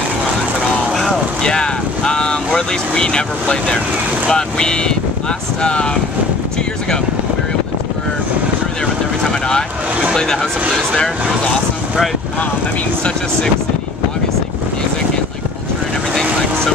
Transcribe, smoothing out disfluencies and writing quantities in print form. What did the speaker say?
New Orleans at all. Wow. Yeah, or at least we never played there. But we, last 2 years ago, we were able to tour through there with Every Time I Die. We played the House of Blues there. It was awesome. Right. I mean, such a sick city, obviously, for music and like culture and everything. Like, so